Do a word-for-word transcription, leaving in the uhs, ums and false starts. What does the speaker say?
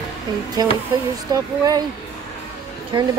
Can, can we put your stuff away? Turn the